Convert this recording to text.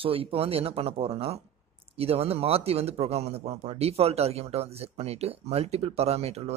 So இப்போ வந்து என்ன பண்ண போகிறோன்னா, இதை வந்து மாற்றி வந்து ப்ரோக்ராம் வந்து பண்ண போகிறோம். டிஃபால்ட் ஆர்குமெண்ட்டை வந்து செட் பண்ணிவிட்டு மல்டிபிள் பராமீட்டரில்.